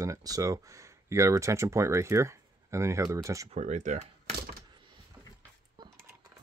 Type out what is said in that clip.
In it. So you got a retention point right here, and then you have the retention point right there.